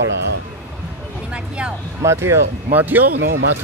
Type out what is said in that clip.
เหรอ อันนี้มาเที่ยว มาเที่ยว มาเที่ยว no มา